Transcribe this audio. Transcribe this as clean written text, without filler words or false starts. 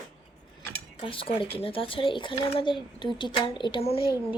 কাজ করে কিনা। তাছাড়া এখানে আমাদের দুইটি তার, এটা মনে হয়।